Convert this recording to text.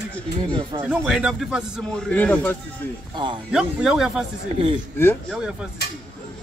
Inoenda fast. Inongoenda futi fast semori. Inoenda fast sei? Ah. Yauya fast sei? Eh. Yauya fast sei?